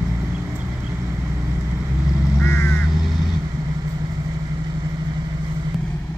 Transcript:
(no speech)